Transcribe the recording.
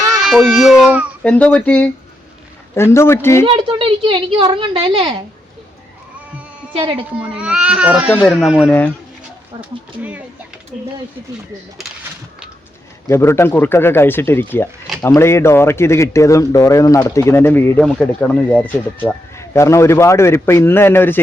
അയ്യോ, എന്തോ പറ്റി, എന്തോ പറ്റി? എടുത്തോണ്ടിരിക്കും, എനിക്ക് ഉറങ്ങണ്ടല്ലേ? എടുക്കും മോനെ. ഉറക്കം വരുന്ന മോനെ. ഉറക്കം ഫുഡ് കഴിച്ചിട്ടിരിക്കുമല്ലോ. ഗബ്രൂട്ടൻ കുറുക്കൊക്കെ കഴിച്ചിട്ടിരിക്കുക. നമ്മൾ ഈ ഡോറയ്ക്ക് ഇത് കിട്ടിയതും ഡോറയൊന്ന് നടത്തിക്കുന്നതിന്റെ വീഡിയോ നമുക്ക് എടുക്കണം എന്ന് വിചാരിച്ചെടുത്തതാണ്. കാരണം ഒരുപാട് പേര് ഇപ്പം ഇന്ന് തന്നെ ഒരു